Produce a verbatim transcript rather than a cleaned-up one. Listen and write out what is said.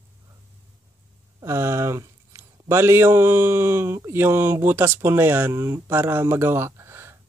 Uh, bali yung, yung butas po na yan para magawa.